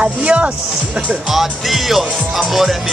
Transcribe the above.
Adios. Adios, amore.